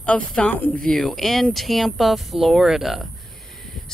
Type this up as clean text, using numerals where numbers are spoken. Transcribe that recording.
Of Fountainview in Tampa, Florida.